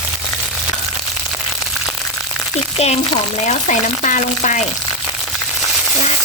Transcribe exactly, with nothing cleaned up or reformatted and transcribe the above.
พริกแกงหอมแล้วใส่น้ำปลาลงไป ราด